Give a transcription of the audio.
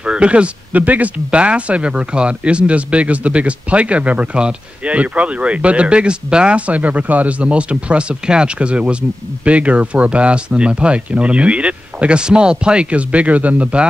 Because the biggest bass I've ever caught isn't as big as the biggest pike I've ever caught. Yeah, you're probably right. But the biggest bass I've ever caught is the most impressive catch because it was bigger for a bass than my pike. You know what I mean? Did you eat it? Like a small pike is bigger than the bass.